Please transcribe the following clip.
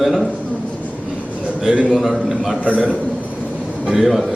ఆయన ధైర్యంగా ఉన్నాడు. నేను మాట్లాడాను. మీరేం.